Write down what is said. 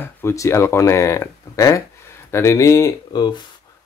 Fuji L-Connect. Oke. Dan ini